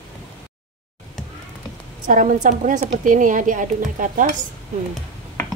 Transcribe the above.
Cara mencampurnya seperti ini ya, diaduk naik ke atas.